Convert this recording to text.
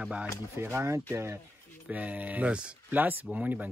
Ba différentes place. Place bomoni.